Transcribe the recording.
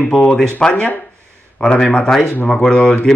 Tiempo de España. Ahora me matáis, no me acuerdo el tiempo.